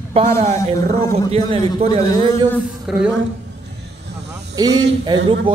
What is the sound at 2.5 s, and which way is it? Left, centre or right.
Speech, centre.